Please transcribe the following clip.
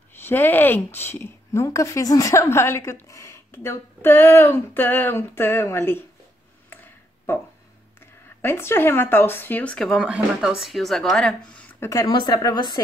Gente, nunca fiz um trabalho que deu tão, tão, tão ali. Bom, antes de arrematar os fios, que eu vou arrematar os fios agora, eu quero mostrar pra vocês.